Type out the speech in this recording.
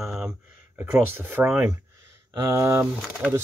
across the frame. I